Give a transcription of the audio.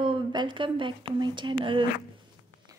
Welcome back to my channel.